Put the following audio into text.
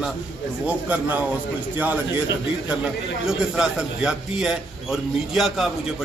Provoke करना और उसको इश्तियाल अंगेज़ तकरीर करना, जो कि सरासर ज़्यादती है। और मीडिया का मुझे।